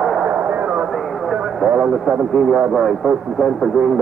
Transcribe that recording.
Ball on the 17-yard line. 1st and 10 for Green Bay.